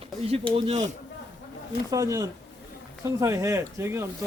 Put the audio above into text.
25년 을사년 성사의 해 재경도.